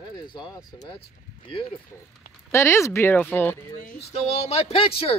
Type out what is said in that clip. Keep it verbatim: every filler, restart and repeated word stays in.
That is awesome. That's beautiful. That is beautiful. Yeah, it is. You stole all my pictures.